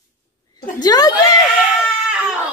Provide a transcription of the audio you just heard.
Do you?